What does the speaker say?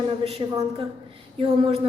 На вишиванках. Його можна